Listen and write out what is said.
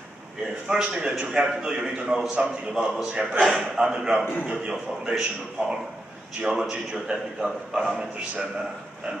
The first thing that you have to do, you need to know something about what's happening underground to build your foundation upon geology, geotechnical parameters, and